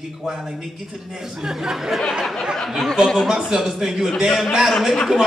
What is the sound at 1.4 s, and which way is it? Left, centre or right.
Speech, centre.